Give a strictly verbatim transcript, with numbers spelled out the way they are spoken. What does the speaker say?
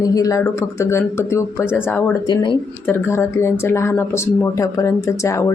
हे लाडू फक्त गणपती बाप्पाच्याच आवडते नाही, तर घरातल्यांच्या लहानापासून मोठ्यापर्यंतच्या आवड.